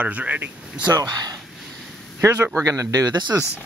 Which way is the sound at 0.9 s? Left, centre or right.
Right.